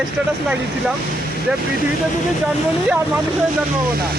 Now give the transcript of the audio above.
Status লাগিয়েছিলাম যে পৃথিবীতে যদি জন্ম নিই আর মানুষ হয়ে জন্মাবো না।